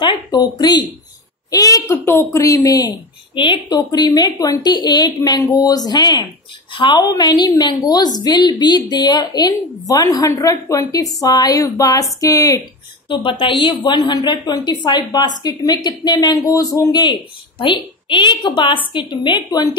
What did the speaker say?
है टोकरी। एक टोकरी में 28 मैंगोज हैं। How many mangoes will be there in 125 basket? तो बताइए 125 बास्केट में कितने मैंगोज होंगे? भाई एक बास्केट में 20।